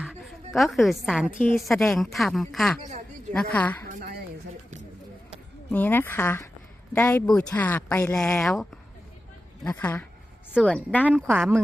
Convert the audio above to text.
ก็คือสถานที่แสดงธรรมค่ะ นะคะ นี้นะคะ ได้บูชาไปแล้ว นะคะ ส่วนด้านขวามือ